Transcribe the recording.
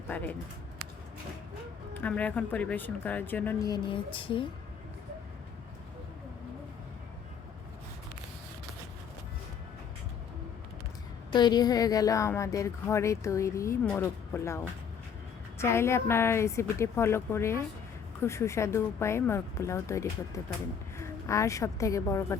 পারেন। আমরা এখন পরিবেশন করার জন্য নিয়ে নিয়েছি। তৈরি হয়ে গেল আমাদের ঘরে তৈরি মোরগ পোলাও। চাইলে আপনারা রেসিপিটি ফলো করে খুব সুস্বাদু উপায়ে মোরগ পোলাও তৈরি করতে পারেন। আর সবথেকে বড় কথা।